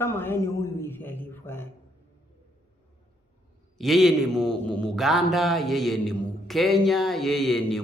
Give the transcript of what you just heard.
Kama yani huyu hivi alivyo yani. Yeye ni Muganda, yeye ni Mkenya, yeye ni.